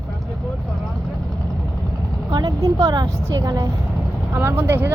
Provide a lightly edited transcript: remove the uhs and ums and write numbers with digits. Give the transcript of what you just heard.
অনেকদিন পর আসছি এখানে। আমার বোন দেশে।